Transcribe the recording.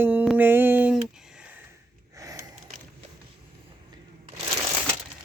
Ning.